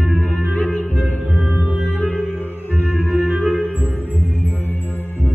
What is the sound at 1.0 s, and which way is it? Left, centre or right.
Music, right.